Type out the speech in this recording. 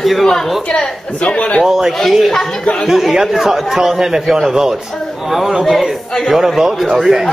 Give him a vote. Well, like you have to tell him if you want to vote. I want to vote. You want to vote? Okay.